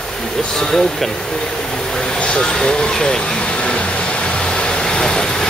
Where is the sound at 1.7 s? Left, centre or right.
Centre.